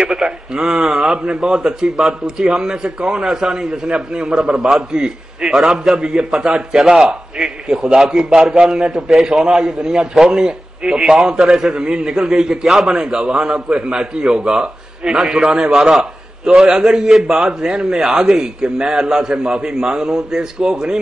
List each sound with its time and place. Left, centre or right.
0.1 s a man's voice: centre
2.0 s a man's voice: centre
2.5 s a man's voice: centre
5.9 s a man's voice: right
6.8 s a man's voice: centre
7.1 s a man's voice: centre
15.7 s a man's voice: centre
16.7 s a man's voice: centre